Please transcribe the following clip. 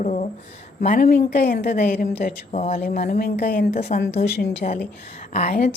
మనం ఇంకా ఎంత ధైర్యం తెచ్చుకోవాలి, మనం ఇంకా ఎంత సంతోషించాలి. ఆయన.